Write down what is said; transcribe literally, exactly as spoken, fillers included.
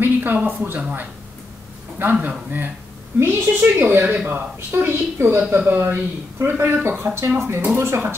メリカはそうじゃない。なんだろうね。民主主義をやれば、一人一票だった場合、プロレタリアートが勝っちゃいますね。労働者が勝っちゃ。